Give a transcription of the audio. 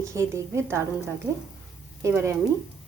খেয়ে দেখবে দারুণ লাগে। এবারে আমি